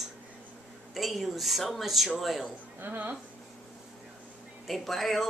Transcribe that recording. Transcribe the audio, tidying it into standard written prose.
They use so much oil. Uh-huh. They buy all.